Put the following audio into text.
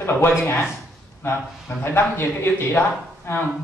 Tức là quên cái ngã. Đó, mình phải nắm về cái yếu chỉ đó, không?